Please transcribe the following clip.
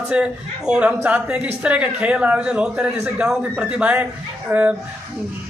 से। और हम चाहते हैं कि इस तरह के खेल आयोजन होते रहे, जैसे गांव की प्रतिभाएं।